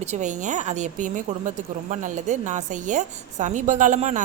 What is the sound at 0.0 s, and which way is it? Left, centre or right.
A woman's voice, right.